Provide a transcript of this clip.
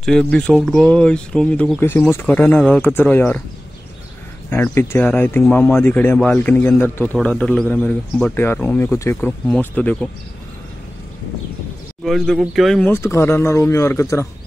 Check the soft guys, Romeo देखो कैसी मस्त खा रहा है ना कचरा यार। एंड पीछे यार I think मामा जी खड़े हैं बालकनी के अंदर, तो थोड़ा डर लग रहा है मेरे को, बट यार रोमियो को चेक करो मस्त देखो गाइस, देखो क्या ही मस्त खा रहा है ना रोमियो यार कचरा।